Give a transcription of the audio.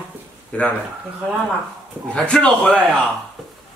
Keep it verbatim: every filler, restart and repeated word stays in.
回来没？你回来了。你还知道回来呀？